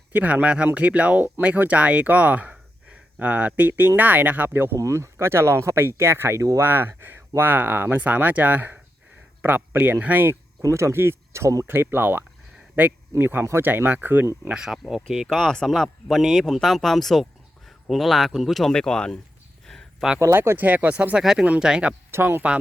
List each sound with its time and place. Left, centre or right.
0.1 s speech: right
0.4 s speech: centre; by 4.8 s right
4.8 s speech: right
10.6 s speech: right
11.6 s speech: right
13.7 s speech: right
14.5 s speech: centre
15.3 s speech: centre
18.7 s speech: centre
20.1 s speech: right
20.6 s speech: right
21.2 s speech: centre
22.1 s speech: right